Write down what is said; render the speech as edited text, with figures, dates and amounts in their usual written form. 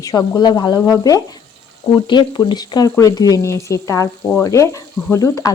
সবগুলো ভালোভাবে কুটে পরিষ্কার করে ধুয়ে নিয়েছি। তারপরে হলুদ আর